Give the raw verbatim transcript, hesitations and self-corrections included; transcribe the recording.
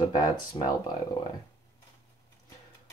A bad smell, by the way.